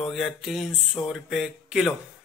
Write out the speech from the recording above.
हो गया 300 रुपये किलो।